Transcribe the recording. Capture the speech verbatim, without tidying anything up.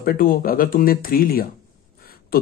पे टू होगा। अगर तुमने थ्री लिया तो।